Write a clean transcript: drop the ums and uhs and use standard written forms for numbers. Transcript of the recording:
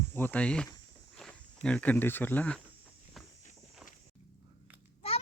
होत आहे निळकंठेश्वरला.